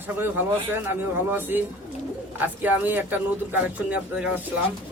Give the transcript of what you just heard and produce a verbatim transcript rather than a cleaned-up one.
আশা করি ভালো আছেন, আমিও ভালো আছি। আজকে আমি একটা নতুন কালেকশন নিয়ে আপনাদের কাছে আসলাম।